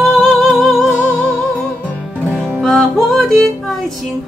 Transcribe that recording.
把我的爱情。